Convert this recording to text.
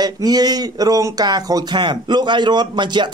ងាយរងការខូចខាត។ លោកឯករដ្ឋបញ្ជាក់។